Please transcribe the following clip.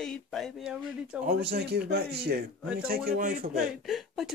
Baby, I really don't want to be in I was going to give it back to you. Let me take it away for a bit. I